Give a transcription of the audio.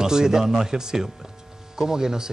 No ha ejercido. ¿Cómo que no se?